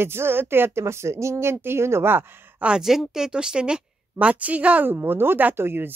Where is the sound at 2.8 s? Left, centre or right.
Centre; by 4.9 s right.